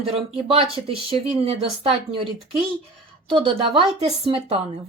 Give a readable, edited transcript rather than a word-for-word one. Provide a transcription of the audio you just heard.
І бачите, що він недостатньо рідкий, то додавайте сметани.